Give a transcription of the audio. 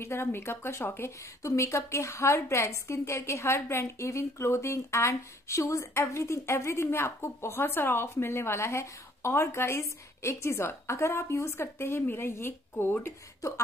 मेरी तरह मेकअप का शौक है तो मेकअप के हर brand, skin care के हर brand, even clothing and shoes, everything everything में आपको बहुत सारा ऑफ मिलने वाला है। और गाइज एक चीज और, अगर आप यूज करते हैं मेरा ये कोड तो।